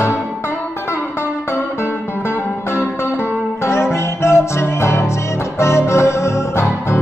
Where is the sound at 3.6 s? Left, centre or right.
Left.